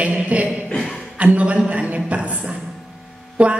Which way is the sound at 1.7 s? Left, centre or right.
Right.